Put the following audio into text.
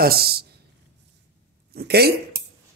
Us. Okay?